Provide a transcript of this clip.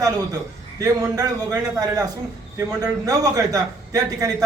आलं होतं. ते मंडळ वगळण्यात आलेलं असून ते मंडळ न वगळता त्या ठिकाणी.